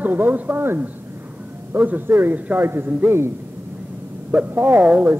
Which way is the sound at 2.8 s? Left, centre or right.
Right.